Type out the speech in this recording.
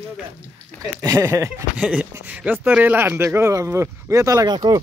कस्तो रेला हानिदिएको आम्बो, उयो तल गएको।